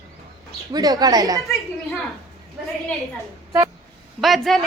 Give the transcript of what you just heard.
Video काढायला. बस झालं.